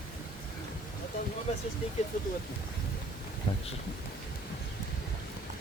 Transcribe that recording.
Na, dann holen wir das Ticket von dort. Dankeschön.